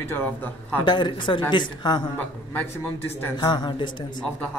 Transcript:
Of the heart. Sorry, हाँ। Maximum distance. हाँ, distance. Of the.